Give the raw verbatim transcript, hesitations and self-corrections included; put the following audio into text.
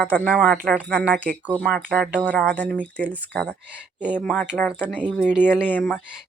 అతను మాట్లాడుతున్నాను. నాకు ఎక్కువ మాట్లాడడం రాదని మీకు తెలుసు కదా. ఏం మాట్లాడుతాను ఈ వీడియోలో ఏం.